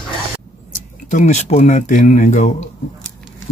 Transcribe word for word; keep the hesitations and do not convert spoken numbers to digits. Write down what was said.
Itong spoon natin ay gaw-